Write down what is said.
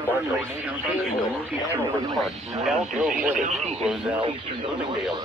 Bartow, Hanover Park, Elk Grove Village, Roselle, Bloomingdale.